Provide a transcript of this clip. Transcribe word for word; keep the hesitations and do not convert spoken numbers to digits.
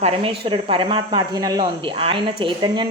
పరమేశ్వరుడు పరమాత్మ అధీనంలో ఉంది. ఆయన చైతన్యం.